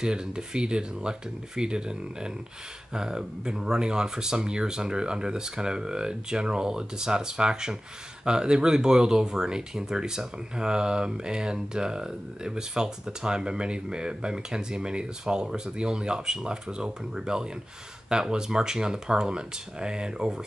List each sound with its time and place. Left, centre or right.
0.0 s speech: centre